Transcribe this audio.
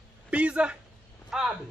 Pisa, abre.